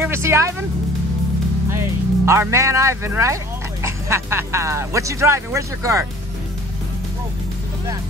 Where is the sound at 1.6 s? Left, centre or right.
Centre.